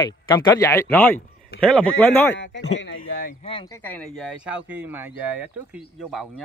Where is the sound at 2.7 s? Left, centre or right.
Left; by 4.0 s centre.